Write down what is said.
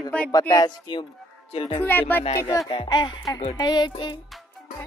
पता है क्यों चिल्ड्रंस डे मनाया जाता है? गुड।